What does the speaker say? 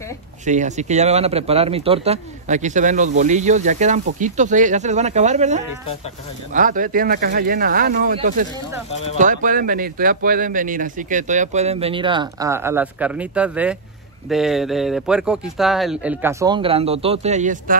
Sí, así que ya me van a preparar mi torta. Aquí se ven los bolillos, ya quedan poquitos, ¿eh? Ya se les van a acabar, ¿verdad? Aquí está esta caja llena. Ah, todavía tienen la caja llena. Ah, no, entonces todavía pueden venir, todavía pueden venir. Así que todavía pueden venir a las carnitas de puerco. Aquí está el cazón grandotote, ahí está.